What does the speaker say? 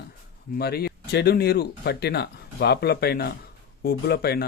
మరియు చెడు నీరు పట్టిన వాపులపైన, ఉబ్బులపైన.